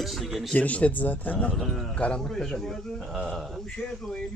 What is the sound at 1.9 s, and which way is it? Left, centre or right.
Speech, left.